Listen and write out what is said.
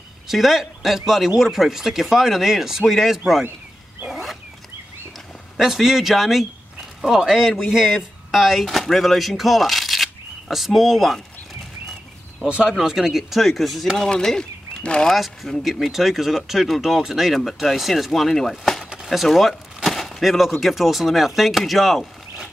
See that? That's bloody waterproof. Stick your phone in there and it's sweet as, bro. That's for you, Jamie. Oh, and we have a Revillusion collar. A small one. I was hoping I was going to get two, because is there another one there? No, I asked him to get me two, because I've got two little dogs that need them, but he sent us one anyway. That's all right. Never look a gift horse in the mouth. Thank you, Joel.